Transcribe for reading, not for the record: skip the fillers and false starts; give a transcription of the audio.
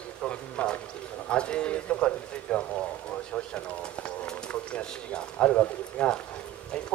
その味とかについてはもう消費者の総的な支持があるわけですが、一方